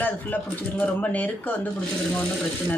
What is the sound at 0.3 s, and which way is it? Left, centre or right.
Speech, left.